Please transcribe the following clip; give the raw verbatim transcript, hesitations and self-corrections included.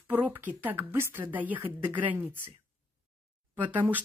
Пробке так быстро доехать до границы? Потому что